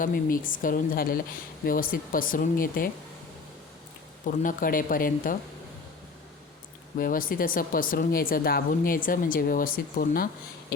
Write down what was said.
मी mix करून झालेलं व्यवस्थित पसरून घेते पूर्ण कडेपर्यंत. व्यवस्थित असं पसरून घ्यायचं, दाबून घ्यायचं, म्हणजे व्यवस्थित पूर्ण.